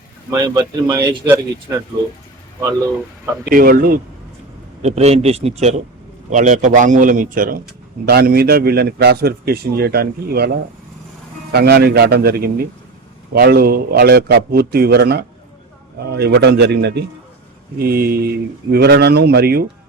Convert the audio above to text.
బత్తిని మహేష్ గారికి ఇచ్చినట్లు వాళ్ళు కమిటీ వాళ్ళు రిప్రజెంటేషన్ ఇచ్చారు, వాళ్ళ యొక్క వాంగ్మూలం ఇచ్చారు. దాని మీద వీళ్ళని క్రాస్ వెరిఫికేషన్ చేయడానికి ఇవాళ సంఘానికి రావడం జరిగింది. వాళ్ళు వాళ్ళ యొక్క పూర్తి వివరణ ఇవ్వటం జరిగినది. ఈ వివరణను మరియు